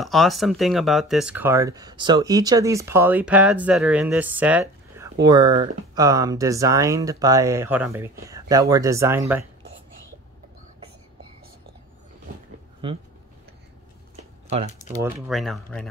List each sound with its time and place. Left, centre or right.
0.0 s speech: centre
14.1 s a sound: centre
15.0 s speech: centre